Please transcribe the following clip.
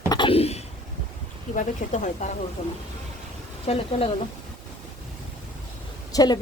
কীভাবে খেতে হয় তাড়াহুড়োর সময়। ছেলে চলে গেল, ছেলে।